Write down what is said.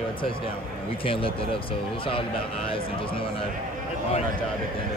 A touchdown. And we can't let that up. So it's all about eyes and just knowing our job at the end of